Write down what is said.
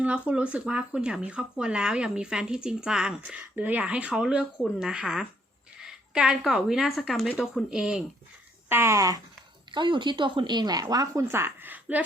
แล้วคุณรู้สึกว่าคุณอยากมีครอบครัวแล้ว อยากมีแฟนที่จริงจัง หรืออยากให้เขาเลือกคุณนะคะ การก่อวินาศกรรมด้วยตัวคุณเอง แต่ ก็อยู่ที่ตัวคุณเองแหละว่าคุณจะเลือก